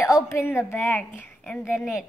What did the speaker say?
Open the bag and then it.